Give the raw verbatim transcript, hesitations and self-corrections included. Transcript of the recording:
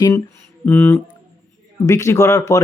বিক্রি করার পরে।